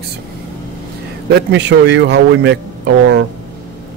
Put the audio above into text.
Let me show you how we make our